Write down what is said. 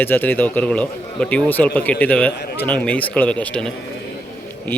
ಜಾತ್ರೆ ಇದ್ದಾವೆ ಕರುಗಳು. ಬಟ್ ಇವು ಸ್ವಲ್ಪ ಕೆಟ್ಟಿದ್ದಾವೆ, ಚೆನ್ನಾಗಿ ಮೇಯಿಸ್ಕೊಳ್ಬೇಕು ಅಷ್ಟೇ.